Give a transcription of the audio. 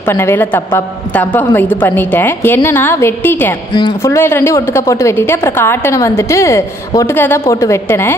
பண்ணவே இல்லை, தப்பாக இது பண்ணிட்டேன். என்னன்னா வெட்டிட்டேன், ஃபுல் வயல் ரெண்டையும் ஒட்டுக்கா போட்டு வெட்டிட்டேன். அப்புறம் காட்டனை வந்துட்டு ஒட்டுக்கா தான் போட்டு வெட்டினேன்.